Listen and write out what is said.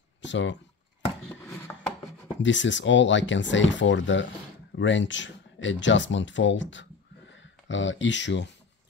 So this is all I can say for the wrench adjustment fault issue.